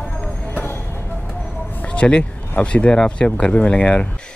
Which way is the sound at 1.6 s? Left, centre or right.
Left.